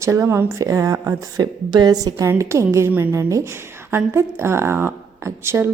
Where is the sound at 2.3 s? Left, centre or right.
Right.